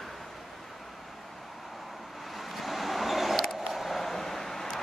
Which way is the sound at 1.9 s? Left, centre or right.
Centre.